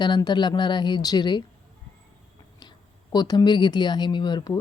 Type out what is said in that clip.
त्यानंतर लागणार आहे जिरे, कोथिंबीर घेतली आहे मी भरपूर.